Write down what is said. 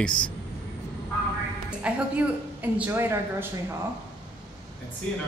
I hope you enjoyed our grocery haul. And seeing